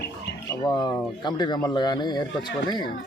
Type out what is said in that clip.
Committee మెంబర్లు కానీ ఏర్పరచుకొని.